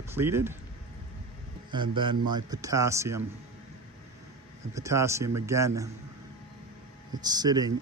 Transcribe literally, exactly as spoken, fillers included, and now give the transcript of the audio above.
Depleted. And then my potassium. And potassium, again, it's sitting.